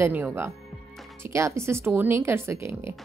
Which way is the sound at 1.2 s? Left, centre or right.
Right.